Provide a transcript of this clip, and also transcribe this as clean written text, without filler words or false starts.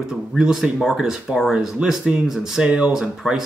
With the real estate market as far as listings and sales and prices.